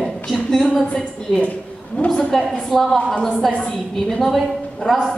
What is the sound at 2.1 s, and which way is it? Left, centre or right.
A woman's voice, centre.